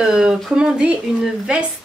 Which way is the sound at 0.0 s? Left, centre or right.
Centre.